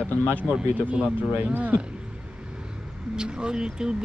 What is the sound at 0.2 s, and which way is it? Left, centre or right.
Speech, left.